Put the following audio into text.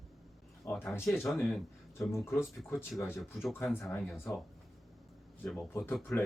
당시에 저는 전문 크로스핏 코치가 이제 부족한 상황이어서 이제 뭐 butterfly